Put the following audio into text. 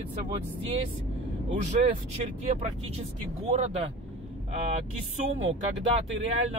Вот здесь, уже в черте практически города Кисуму, когда ты реально